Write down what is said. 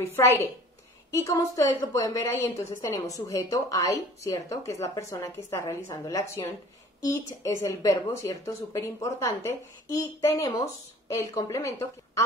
Friday. Y como ustedes lo pueden ver ahí, entonces tenemos sujeto I, ¿cierto? Que es la persona que está realizando la acción. Eat es el verbo, ¿cierto? Súper importante. Y tenemos el complemento.